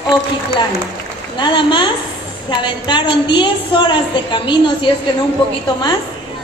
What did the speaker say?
Ojitlán. Nada más, se aventaron 10 horas de camino, si es que no un poquito más.